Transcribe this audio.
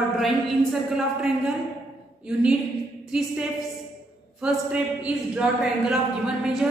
Drawing incircle of triangle, you need three steps. First step is draw triangle of given measure.